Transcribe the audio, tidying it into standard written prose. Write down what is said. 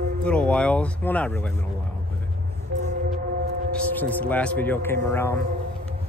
Little while. Well, not really a little while, but just since the last video came around.